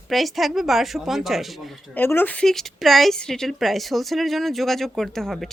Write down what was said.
Price থাকবে 1250। এগুলো fixed price, retail price, হোলসেলের জন্য যোগাযোগ করতে হবে।